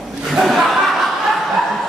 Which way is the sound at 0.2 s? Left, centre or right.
Centre.